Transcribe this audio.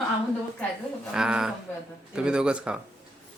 आपण दोघंच खायचं. हा. तुम्ही दोघंच खा.